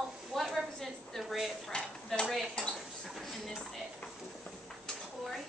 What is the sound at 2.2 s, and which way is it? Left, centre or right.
A woman's voice, centre.